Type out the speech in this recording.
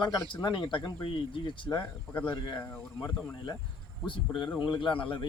கிடச்சிருந்தா நீங்கள் டக்குன்னு போய் ஜிஹெச்சில் பக்கத்தில் இருக்க ஒரு மருத்துவமனையில் ஊசி போட்டுக்கிறது உங்களுக்குலாம் நல்லது.